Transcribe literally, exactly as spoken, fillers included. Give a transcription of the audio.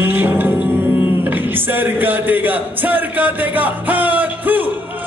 Sir का देगा, sir का देगा हाथ।